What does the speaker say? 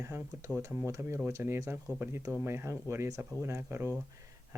Buddho dhammo dvilocane, saṅgho patiṭṭhito mayhaṃ ure sabbaguṇākaro.